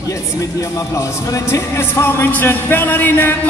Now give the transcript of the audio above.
Jetzt mit Ihrem Applaus für den TSV München, Bernadine.